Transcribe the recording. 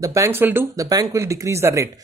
The banks will do, the bank will decrease the rate.